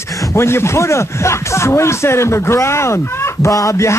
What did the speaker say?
When you put a swing set in the ground, Bob, you